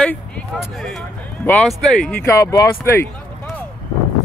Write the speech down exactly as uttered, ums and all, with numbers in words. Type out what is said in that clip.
Ball stay. He called ball stay.